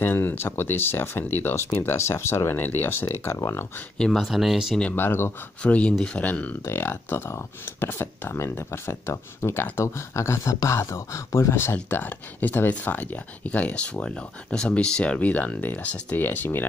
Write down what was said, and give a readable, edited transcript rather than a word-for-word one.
Sacudirse ofendidos mientras se absorben el dióxido de carbono. El Manzanares, sin embargo, fluye indiferente a todo. Perfectamente perfecto. El gato, agazapado, vuelve a saltar. Esta vez falla y cae al suelo. Los zombies se olvidan de las estrellas y miran.